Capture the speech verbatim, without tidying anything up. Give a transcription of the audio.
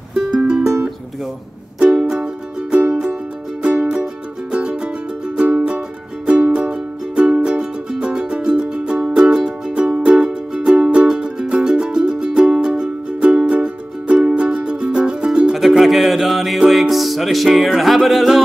So you have to go. At the crack of dawn he wakes, out of sheer habit alone.